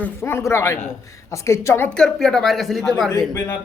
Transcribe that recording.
সমান করে আইবো। আজকে এই চমৎকার পেয়ারটা বাইরের কাছে নিতে পারবেন। দেখবেন আর।